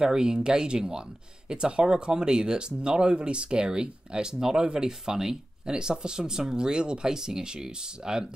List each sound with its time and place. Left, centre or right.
0.0 s speech: right